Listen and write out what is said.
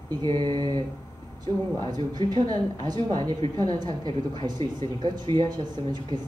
이게 좀 아주 불편한, 아주 많이 불편한 상태로도 갈 수 있으니까 주의하셨으면 좋겠습니다.